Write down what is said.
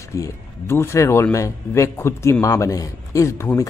किए। दूसरे रोल में वे खुद की मां बने हैं। इस भूमिका।